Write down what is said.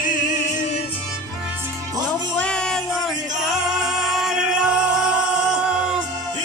No puedo evitarlo.